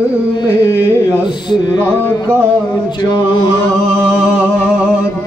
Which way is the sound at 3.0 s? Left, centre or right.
Left.